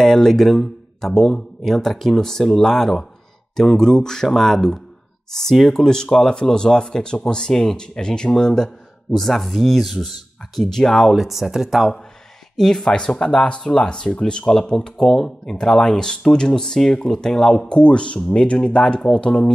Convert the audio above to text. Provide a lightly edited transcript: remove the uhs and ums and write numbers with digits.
Telegram, tá bom? Entra aqui no celular, ó, tem um grupo chamado Círculo Escola Filosófica Exoconsciente. A gente manda os avisos aqui de aula, etc e tal. E faz seu cadastro lá, circuloescola.com, entra lá em Estude no Círculo, tem lá o curso Mediunidade com Autonomia.